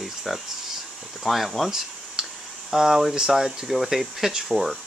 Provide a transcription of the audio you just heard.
Least that's what the client wants. We decided to go with a pitchfork.